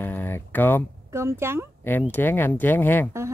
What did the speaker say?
Cơm. Cơm trắng. Em chén anh chén hen.